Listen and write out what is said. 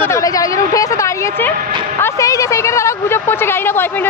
তাহলে যারা যারা উঠে এসে দাঁড়িয়েছে, আর সেই যে সেইখানে তারা গুজব করছে, জানি না বয়ফ্রেন্ডের।